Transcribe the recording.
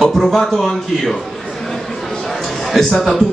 Ho provato anch'io. È stata tutta.